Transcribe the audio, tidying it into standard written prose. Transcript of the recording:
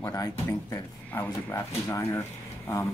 What I think that if I was a graphic designer,